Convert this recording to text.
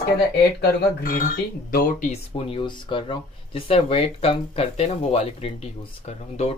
इसके अंदर ऐड करूंगा green tea, 2 teaspoon use कर रहा हूँ, जिससे वेट कम करते हैं ना वो वाली green tea use कर रहा हूँ, 2।